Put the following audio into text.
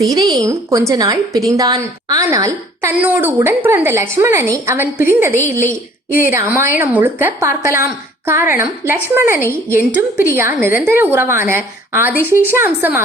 சீதையையும் கொஞ்ச நாள் பிரிந்தான். ஆனால் தன்னோடு உடன் பிறந்த லட்சுமணனை அவன் பிரிந்ததே இல்லை. இதை ராமாயணம் முழுக்க பார்க்கலாம். காரணம், லட்சுமணனை என்றும் பிரியா நிரந்தர உறவான ஆதிசேஷ அம்சமாக